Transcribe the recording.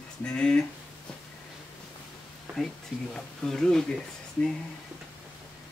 ですね。はい、次はブルーベースですね。